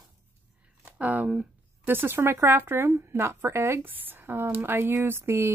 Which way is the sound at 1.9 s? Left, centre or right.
Right.